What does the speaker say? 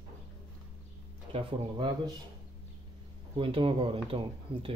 Já foram lavadas. Vou então agora meter.